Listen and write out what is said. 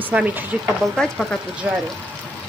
С вами чуть-чуть поболтать, пока тут жарю.